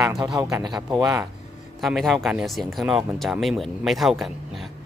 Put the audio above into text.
างเท่าๆกันนะครับ เพราะว่าถ้าไม่เท่ากันเนี่ยเสียงข้างนอกมันจะไม่เหมือนไม่เท่ากันนะฮะ